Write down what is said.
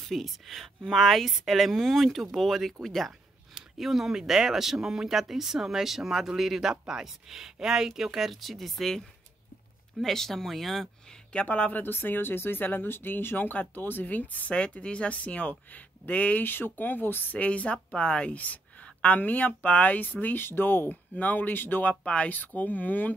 Fiz. Mas ela é muito boa de cuidar. E o nome dela chama muita atenção, né? Chamado Lírio da Paz. É aí que eu quero te dizer, nesta manhã, que a palavra do Senhor Jesus, ela nos diz em João 14, 27, diz assim, ó: deixo com vocês a paz. A minha paz lhes dou, não lhes dou a paz como o mundo.